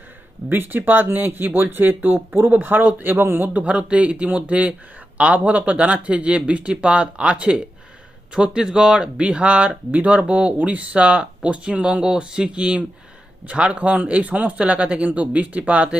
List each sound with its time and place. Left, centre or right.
0.4 s a man's voice: right
3.5 s speech: right